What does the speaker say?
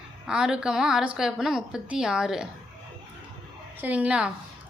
6 comma 6 square பண்ணால் 36. சரிங்களா?